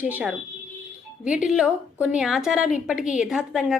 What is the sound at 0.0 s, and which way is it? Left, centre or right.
A woman's voice, centre.